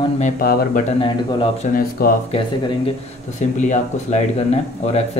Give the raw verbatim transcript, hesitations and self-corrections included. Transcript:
में power button and call option है, इसको ऑफ कैसे करेंगे? तो सिंपली आपको स्लाइड करना है और एक्सेस।